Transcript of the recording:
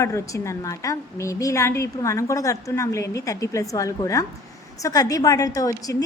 Border వచ్చిందనమాట. Maybe ఇలాంటివి ఇప్పుడు మనం కూడా కడుతున్నాం లేండి, 30+ వాళ్ళు కూడా. సో కద్దీ బార్డర్తో వచ్చింది.